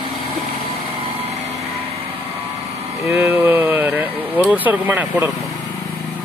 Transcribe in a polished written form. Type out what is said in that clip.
இது ஒரு வருஷம் இருக்குமாண்ணே? கூட இருக்குமா?